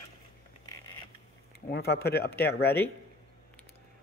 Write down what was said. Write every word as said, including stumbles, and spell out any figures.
I wonder if I put it up there. Ready?